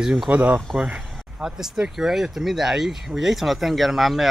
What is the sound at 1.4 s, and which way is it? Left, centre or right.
Speech, centre.